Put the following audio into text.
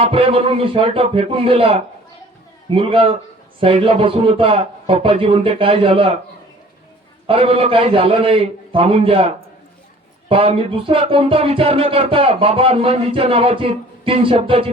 बापरे म्हणून मी शर्ट फेकून दिला. मुलगा साईडला बसून होता. पप्पाजी म्हणते, काय झालं? अरे म्हणलं, काही झालं नाही, थांबून जा. मी दुसरा कोणता विचार न करता बाबा हनुमानजीच्या नावाची तीन शब्दाची.